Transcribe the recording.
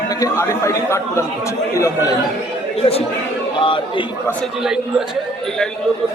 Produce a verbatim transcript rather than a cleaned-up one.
আপনাকে RFID card প্রদান করছে এই লম্বা লাইনে, ঠিক আছে? আর এই পাশে যে লাইনগুলো আছে, এই লাইনগুলো।